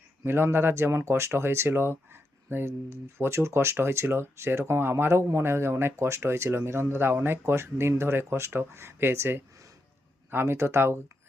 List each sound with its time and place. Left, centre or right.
0.3 s speech: right